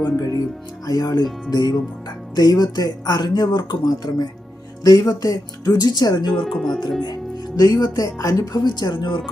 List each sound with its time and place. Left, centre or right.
0.0 s speech: left
6.4 s speech: centre
7.0 s speech: left
8.6 s speech: left